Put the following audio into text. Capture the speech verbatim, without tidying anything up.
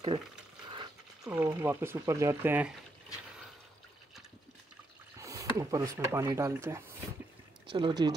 तो वापस ऊपर जाते हैं, ऊपर उसमें पानी डालते हैं। चलो जी।